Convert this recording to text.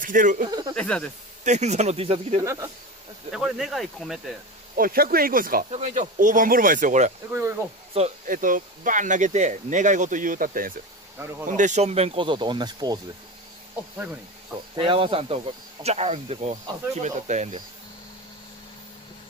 着てる。天山です。天山の T シャツ着てる。え、これ願い込めて。あ、100円いくんすか？ 100円以上。大盤振る舞いですよ、これ。行こう行こう行こう。そう、バーン投げて、願い事言うたったんですよ。なるほど。ほんで、しょんべん小僧と同じポーズです。あ、最後に。そう。手合わさんと、こう、ジャーンってこう、決めたったらええんで。